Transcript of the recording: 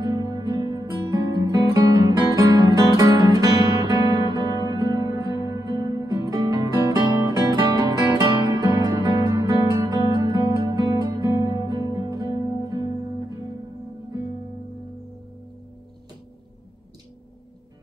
(no speech)